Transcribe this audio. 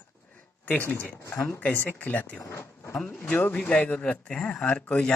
देख लीजिए हम कैसे खिलाती हूँ। हम जो भी गाय गोरू रखते हैं हर कोई।